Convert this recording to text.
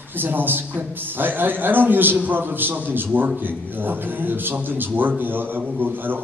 Is it all scripts? I don't use improv if something's working. Okay. If something's working, I won't go. I don't.